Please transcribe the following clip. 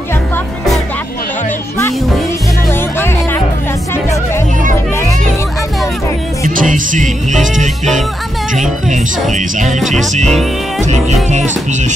Jump off and then that's the landing spot. He's gonna land there, and after some time they'll try to ROTC, please take their jump post, please. ROTC, take your post position.